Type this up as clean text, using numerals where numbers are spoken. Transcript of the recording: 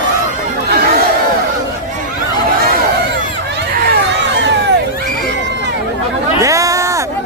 แยก